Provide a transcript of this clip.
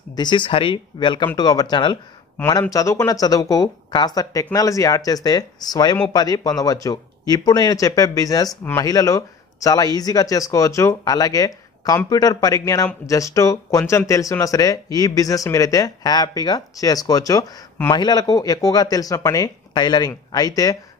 This is Hari, welcome to our channel. మనం చదువుకున్న చదువుకు కాస్త టెక్నాలజీ యాడ్ చేస్తే స్వయం ఉపాధి పొందవచ్చు. ఇప్పుడు నేను చెప్పే బిజినెస్ మహిళలు చాలా ఈజీగా చేసుకోవచ్చు. అలాగే కంప్యూటర్ పరిజ్ఞానం జస్ట్ కొంచెం తెలుసున్నా సరే ఈ బిజినెస్ మీరైతే హ్యాపీగా చేసుకోవచ్చు. మహిళలకు ఎక్కువగా తెలిసిన పని టైలరింగ్. అయితే